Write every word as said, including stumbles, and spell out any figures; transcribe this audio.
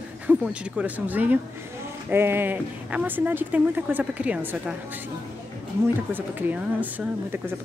Um monte de coraçãozinho. É, é uma cidade que tem muita coisa para criança, tá? Sim. Muita coisa para criança, muita coisa para